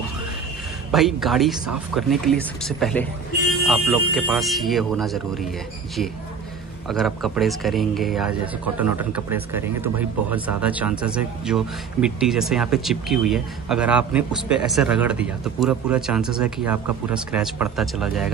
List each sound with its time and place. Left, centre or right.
0.9 s speech: centre
6.9 s speech: centre